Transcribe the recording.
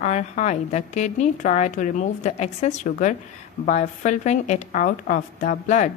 Are high, the kidney try to remove the excess sugar by filtering it out of the blood.